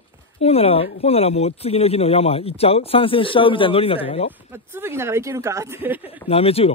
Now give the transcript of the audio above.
ほんならもう次の日の山行っちゃう、参戦しちゃうみたいなノリになったやろ。まあ、剣ながらいけるかって。なめちゅうろ。